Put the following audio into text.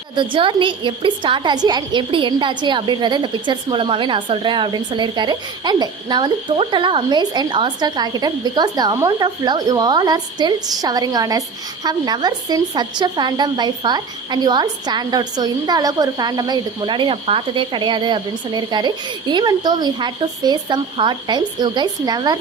அந்த ஜேர்னி எப்படி ஸ்டார்ட் ஆச்சு அண்ட் எப்படி எண்ட் ஆச்சு அப்படின்றத இந்த பிக்சர்ஸ் மூலமாகவே நான் சொல்கிறேன் அப்படின்னு சொல்லியிருக்காரு. அண்ட் நான் வந்து டோட்டலாக அமேஸ் அண்ட் ஆஸ்ட்ரக் ஆகிட்டேன், because the amount of love you all are still showering on us. Have never seen such a fandom by far and you all stand out. So இந்த அளவுக்கு ஒரு ஃபேண்டமை இதுக்கு முன்னாடி நான் பார்த்ததே கிடையாது அப்படின்னு சொல்லியிருக்காரு. Even though we had to face some hard times, you guys never